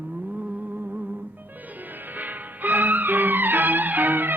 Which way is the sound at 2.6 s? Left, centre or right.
Right.